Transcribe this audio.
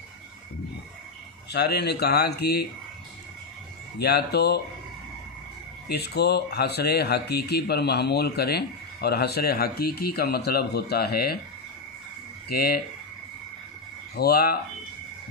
सारे ने कहा कि या तो इसको हसर हकीकी पर महमूल करें, और हसर हकीकी का मतलब होता है कि हुआ।